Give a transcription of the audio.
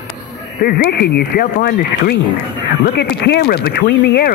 Position yourself on the screen. Look at the camera between the arrows.